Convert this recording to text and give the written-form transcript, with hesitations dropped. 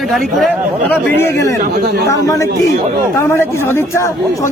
গাড়ি করে তারা বেরিয়ে গেলেন। তার মানে কি? তার মানে কি সদিচ্ছা?